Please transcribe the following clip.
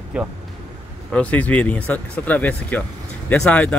Aqui, ó. Pra vocês verem, essa travessa aqui, ó. Dessa